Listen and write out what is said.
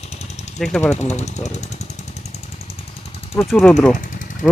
দেখলে পরে তোমরা বুঝতে পারবে। প্রচুর রৌদ্র।